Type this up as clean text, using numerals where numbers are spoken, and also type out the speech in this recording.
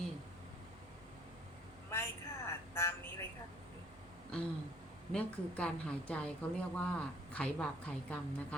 ไม่ค่ะ ตามนี้เลยค่ะ เนี่ยคือการหายใจเขาเรียกว่าไขบาปไขกรรมนะคะ